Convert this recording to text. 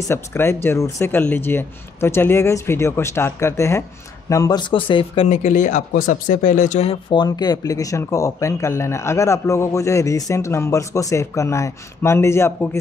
Subscribe ज़रूर से कर लीजिए। तो चलिए गाइस, वीडियो को स्टार्ट करते हैं। नंबर्स को सेव करने के लिए आपको सबसे पहले जो है फ़ोन के एप्लीकेशन को ओपन कर लेना है। अगर आप लोगों को जो है रिसेंट नंबर्स को सेव करना है, मान लीजिए आपको